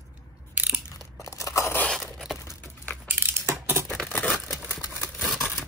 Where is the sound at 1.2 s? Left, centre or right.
Left.